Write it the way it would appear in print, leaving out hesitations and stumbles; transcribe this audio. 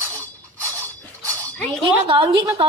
Giết nó Cường, giết nó Cường.